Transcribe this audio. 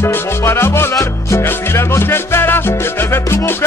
Como para volar, y así la noche entera detrás de tu mujer.